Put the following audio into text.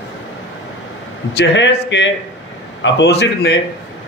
जहेज़ के अपोजिट में।